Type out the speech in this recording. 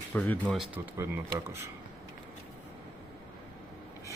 Відповідно, ось тут видно також.